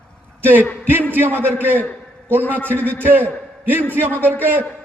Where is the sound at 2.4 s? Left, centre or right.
Left.